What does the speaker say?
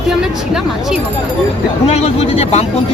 আমরা ছিলাম, আছি এবং কুণাল ঘোষ বলছে যে বামপন্থী।